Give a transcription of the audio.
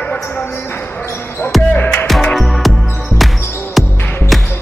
Oké.